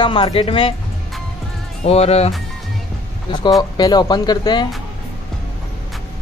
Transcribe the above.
Market में। और इसको पहले ओपन करते हैं।